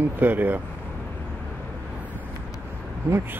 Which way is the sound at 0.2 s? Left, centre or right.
Right.